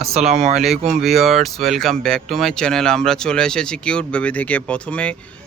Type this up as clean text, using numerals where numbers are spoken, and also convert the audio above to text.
আসসালামু আলাইকুম viewers, welcome back to my channel. আমরা চলে এসেছি কিউট বেবি থেকে। প্রথমে